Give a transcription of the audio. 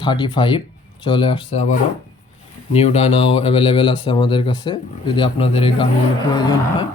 35 চলে আসছে আবারও। নিউ ডানাও অ্যাভেলেবেল আছে আমাদের কাছে, যদি আপনাদের এই গাড়িগুলো প্রয়োজন হয়।